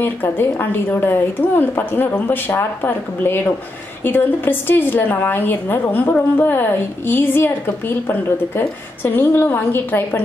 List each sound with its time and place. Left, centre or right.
0.0 s a woman's voice: left